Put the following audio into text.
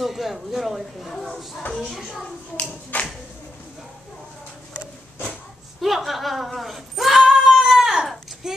So good. We gotta wait for the ghost. Yeah. Ah!